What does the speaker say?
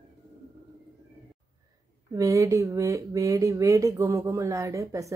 వేడి వేడి వేడి గుమగుమలాడే పెసర.